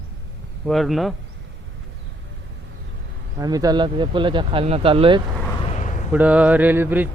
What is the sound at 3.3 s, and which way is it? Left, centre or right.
Speech, centre.